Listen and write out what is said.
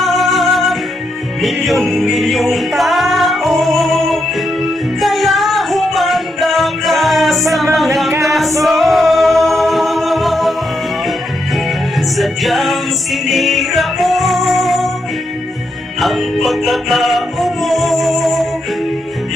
Milyon-milyong tao, kaya humanda ka sa mga kaso. Sadyang sinira mo ang pagkatao mo.